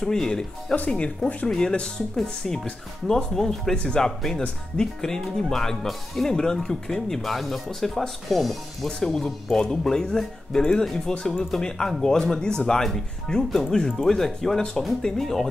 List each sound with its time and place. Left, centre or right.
0.0 s speech: centre
0.8 s speech: left; by 3.7 s centre
3.7 s speech: left
4.0 s speech: centre
7.2 s speech: centre
9.0 s speech: centre